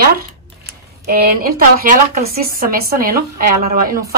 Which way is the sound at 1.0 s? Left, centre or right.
Right.